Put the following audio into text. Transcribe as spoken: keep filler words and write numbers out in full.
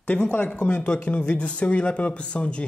Teve um colega que comentou aqui no vídeo se eu ir lá pela opção de